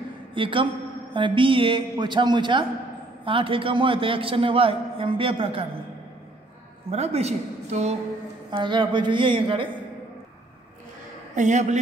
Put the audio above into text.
એકમ અને બી એ ઓછામાં ઓછા 8 એકમ હોય તો એક્સ અને વાય એમ બે પ્રકારનું, બરાબર છે? તો આગળ આપણે જોઈએ. અહીંયા આગળ અહીંયા પેલી.